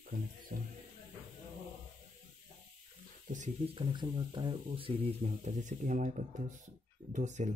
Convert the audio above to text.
Connection. तो series connection जो होता है वो सीरीज में होता है। जैसे कि हमारे पास दो सेल।